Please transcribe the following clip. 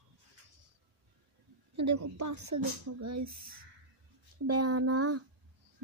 देखो पास से देखो गाइस, बयाना।